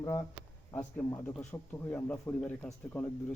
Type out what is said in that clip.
আমরা আজকে মাদকাসক্ত হয়ে আমরা পরিবারের কাছ থেকে অনেক দূরে।